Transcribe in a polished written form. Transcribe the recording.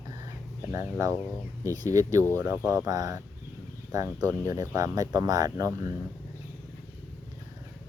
ฉะนั้นเรามีชีวิตอยู่เราก็มา ตั้งตนอยู่ในความไม่ประมาทเนาะ